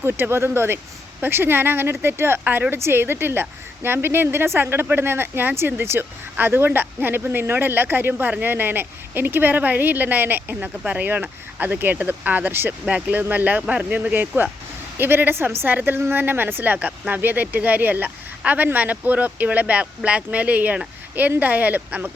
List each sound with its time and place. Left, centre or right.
0.0 s speech: right